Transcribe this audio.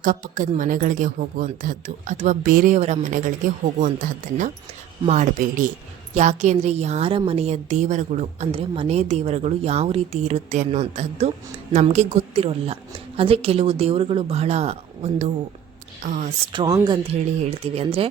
ಅಕ್ಕಪಕ್ಕದ ಮನೆಗಳಿಗೆ ಹೋಗುವಂತಹದ್ದು ಅಥವಾ ಬೇರೆಯವರ ಮನೆಗಳಿಗೆ ಹೋಗುವಂತಹದ್ದನ್ನು ಮಾಡಬೇಡಿ. ಯಾಕೆ ಅಂದರೆ ಯಾರ ಮನೆಯ ದೇವರುಗಳು ಅಂದರೆ ಮನೆ ದೇವರುಗಳು ಯಾವ ರೀತಿ ಇರುತ್ತೆ ಅನ್ನುವಂತಹದ್ದು ನಮಗೆ ಗೊತ್ತಿರೋಲ್ಲ. ಆದರೆ ಕೆಲವು ದೇವರುಗಳು ಬಹಳ ಒಂದು ಸ್ಟ್ರಾಂಗ್ ಅಂತ ಹೇಳಿ ಹೇಳ್ತೀವಿ. ಅಂದರೆ.